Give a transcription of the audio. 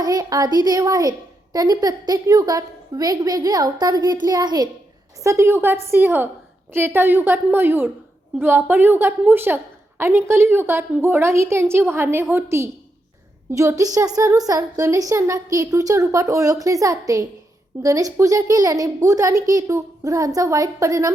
हे आदिदेव आहेत. त्यांनी प्रत्येक युगात वेगवेगळे अवतार घेतले आहेत. सतयुगात सिंह, त्रेतायुगात मयूर, द्वापरयुगात मूषक आणि कलियुगात घोडा ही त्यांची वाहने होती. ज्योतिषशास्त्रानुसार गणेश यांना केतूच्या रूपात ओळखले जाते. गणेश पूजा केल्याने बुध आणि केतू ग्रहांचा वाईट परिणाम.